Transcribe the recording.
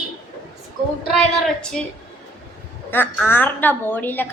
Screw driver വെച്ച് ആറുടെ ബോഡിയിലെ.